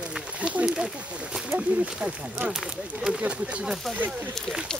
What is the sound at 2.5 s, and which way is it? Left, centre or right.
Speech, centre.